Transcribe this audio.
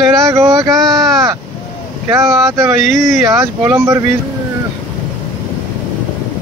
ले रहा है गोवा का, क्या बात है भाई। आज पोलंबर बीच।